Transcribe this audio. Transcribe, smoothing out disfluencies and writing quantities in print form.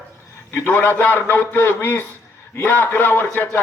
की 2009 ते 20 या 11 वर्षाच्या.